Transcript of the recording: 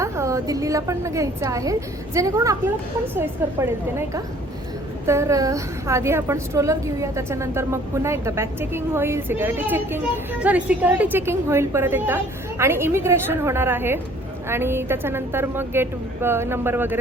दिल्लीला पण घ्यायचं आहे, जेणेकरून आपल्याला पण सोयीस्कर पडेल ते, नाही का? तर आधी आपण स्ट्रोलर घेऊया, त्याच्यानंतर मग पुन्हा एकदा बॅग चेकिंग होईल, security checking, sorry, security checking होईल परत एकदा आणि इमिग्रेशन होणार आहे आणि त्याच्यानंतर मग गेट नंबर वगैरे.